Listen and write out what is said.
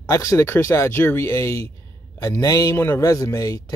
I consider Chris Algieri a name on a resume.